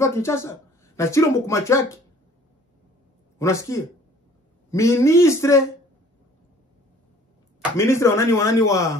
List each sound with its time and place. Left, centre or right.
0.0 s speech: centre
3.3 s speech: centre
7.7 s speech: centre